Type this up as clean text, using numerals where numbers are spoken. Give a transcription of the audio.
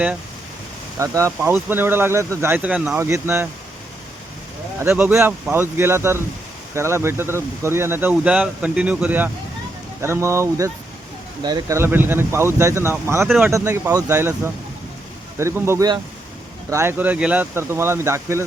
आता पाऊस पण एवढा लागला तर जायचं काय नाव घेत नाही. आता बघूया, पाऊस गेला तर करायला भेटलं तर करूया, नाही तर उद्या कंटिन्यू करूया. कारण मग उद्याच डायरेक्ट करायला भेटेल, कारण पाऊस जायचं नाव मला तरी वाटत नाही की पाऊस जाईल असं. तरी पण बघूया, ट्राय करूया. गेला तर तुम्हाला मी दाखवेलच.